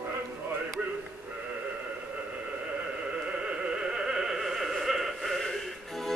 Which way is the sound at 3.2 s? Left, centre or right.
Centre.